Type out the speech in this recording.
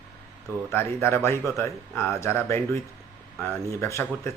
তো তারই ধারাবাহিকতায় যারা ব্যান্ডউইথ নিয়ে ব্যবসা করতে